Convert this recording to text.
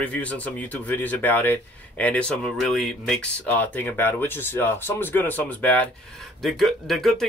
Reviews and some YouTube videos about it, and there's some really mixed thing about it, which is some is good and some is bad. The good thing.